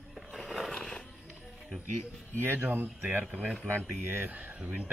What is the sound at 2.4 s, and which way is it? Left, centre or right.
Speech, right.